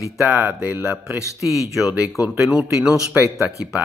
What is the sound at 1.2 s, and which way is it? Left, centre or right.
Speech, left.